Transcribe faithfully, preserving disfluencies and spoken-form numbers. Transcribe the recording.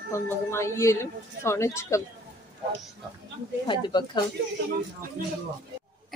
Yapalım o zaman, yiyelim, sonra çıkalım. Hadi bakalım.